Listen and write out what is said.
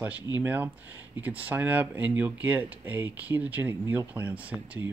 /email. You can sign up and you'll get a ketogenic meal plan sent to you.